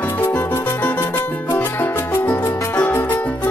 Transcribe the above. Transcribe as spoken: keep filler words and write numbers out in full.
(no speech)